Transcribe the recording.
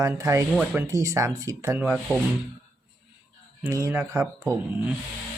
าลไทยงวดวันที่ 30 ธันวาคม นี้นะครับผม